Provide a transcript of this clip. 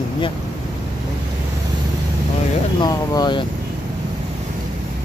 Linya. Ayan mga kabayan.